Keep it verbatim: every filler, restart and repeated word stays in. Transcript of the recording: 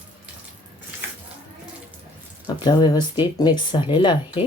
आपला व्यवस्थित मिक्स झालेला आहे.